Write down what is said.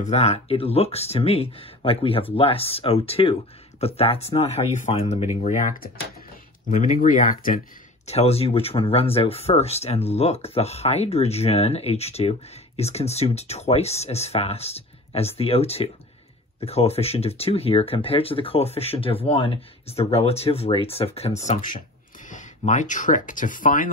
Of that, it looks to me like we have less O2, but that's not how you find limiting reactant. Limiting reactant tells you which one runs out first, and look, the hydrogen, H2, is consumed twice as fast as the O2. The coefficient of 2 here compared to the coefficient of 1 is the relative rates of consumption. My trick to find